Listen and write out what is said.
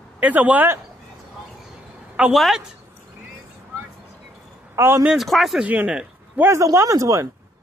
It's a what? A what? Oh, a men's crisis unit. Where's the woman's one?